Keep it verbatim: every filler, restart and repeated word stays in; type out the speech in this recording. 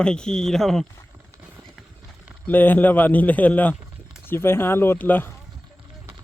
ให้ขี่นะ แล่นแล้วบัดนี้แล่นแล้ว สิไปหารถแล้ว